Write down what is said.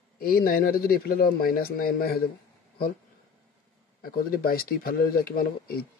এই 9 ৱাইটো যদি ইফালে লোৱা, -9y হৈ যাব, হ'ল। আকৌ যদি 22টো ইফালে লৈ যোৱা, কিমান হ'ব?